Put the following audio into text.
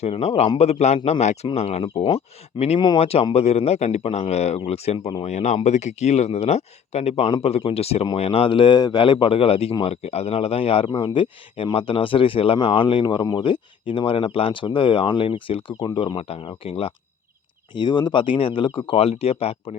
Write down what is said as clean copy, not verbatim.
வேணும்னா ஒரு 50 பிளான்ட்னா மேக்ஸிமம் நாங்கள் அனுப்புவோம். மினிமமாச்சும் 50 இருந்தால் கண்டிப்பாக நாங்கள் உங்களுக்கு சென்ட் பண்ணுவோம். ஏன்னா 50க்கு கீழே இருந்ததுன்னா கண்டிப்பாக அனுப்புறதுக்கு கொஞ்சம் சிரமம். ஏன்னா அதில் வேலைப்பாடுகள் அதிகமாக இருக்குது. அதனால தான் யாருமே வந்து மற்ற நர்சரிஸ் எல்லாமே ஆன்லைன் வரும்போது இந்த மாதிரியான பிளான்ட்ஸ் வந்து ஆன்லைனுக்கு சேல்க்கு கொண்டு வர மாட்டாங்க. ஓகேங்களா? இது வந்து பார்த்திங்கன்னா எந்தளவுக்கு குவாலிட்டியாக பேக் பண்ணி.